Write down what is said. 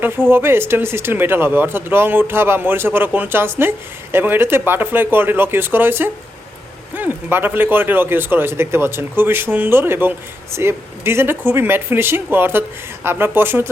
Waterproof হবে, stainless steel metal হবে, অর্থাৎ রং ওঠা বা মরিচা পড়ার কোনো চান্স নেই। এবং এটাতে butterfly quality lock use করা হয়েছে। Butterfly quality lock use করা হয়েছে, দেখতে পাচ্ছেন খুবই সুন্দর এবং ডিজাইনটা খুবই ম্যাট ফিনিশিং, অর্থাৎ আপনার পশম।